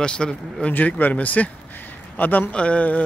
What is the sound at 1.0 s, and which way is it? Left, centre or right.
Speech, left.